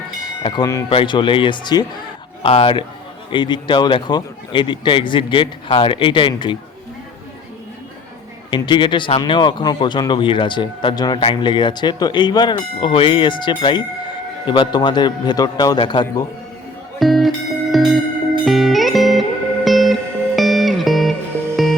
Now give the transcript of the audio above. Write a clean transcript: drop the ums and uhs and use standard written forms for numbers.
এখন প্রায় চলেই এসছি। আর এই দিকটাও দেখো, এই দিকটা এক্সিট গেট আর এইটা এন্ট্রি। এন্ট্রি গেটের সামনেও এখনও প্রচণ্ড ভিড় আছে, তার জন্য টাইম লেগে যাচ্ছে। তো এইবার হয়েই এসছে প্রায়। এবার তোমাদের ভেতরটাও দেখাবো।